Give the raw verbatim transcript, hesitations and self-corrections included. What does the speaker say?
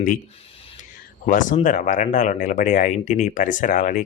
వసుంధర వరండాలో నిలబడి ఆ ఇంటిని, పరిసరాలని.